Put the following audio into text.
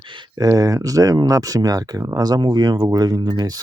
Że na przymiarkę, a zamówiłem w ogóle w innym miejscu.